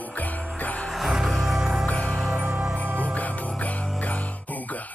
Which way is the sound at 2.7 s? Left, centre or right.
Right.